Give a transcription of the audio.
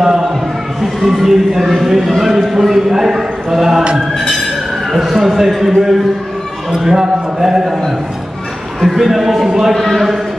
16 years that he's been, I'm only 28, but I just want to say a few words on behalf of my dad. He's been an awesome bloke.